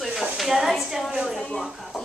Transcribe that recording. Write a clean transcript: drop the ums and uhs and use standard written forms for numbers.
Yeah, that's definitely a block up.